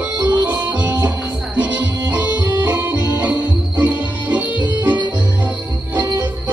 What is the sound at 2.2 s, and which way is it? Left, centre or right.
Music, right.